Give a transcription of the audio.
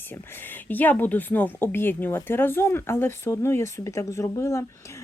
Я буду знов об'єднувати разом, але все одно я собі так зробила.